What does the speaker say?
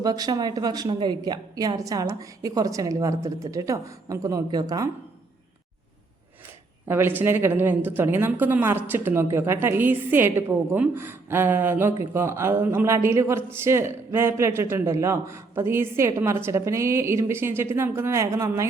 സുഭക്ഷമായിട്ട് ഭക്ഷണം കഴിക്കാം. ഈ 6 ചാള ഈ കുറച്ചെണ്ണയിൽ വറുത്തെടുത്തിട്ട് കേട്ടോ. നമുക്ക് നോക്കി നോക്കാം. വെളിച്ചെണ്ണയിൽ കിടന്ന് വെന്ത് തുടങ്ങി. നമുക്കൊന്ന് മറിച്ചിട്ട് നോക്കി നോക്കാം കേട്ടോ. ഈസി ആയിട്ട് പോകും. നോക്കിക്കോ, അത് നമ്മൾ അടിയിൽ കുറച്ച് വേപ്പിലിട്ടിട്ടുണ്ടല്ലോ, അപ്പോൾ അത് ഈസി ആയിട്ട് മറിച്ചിടാം. പിന്നെ ഈ ഇരുമ്പ് ചീനച്ചട്ടി നമുക്കൊന്ന് വേഗം നന്നായി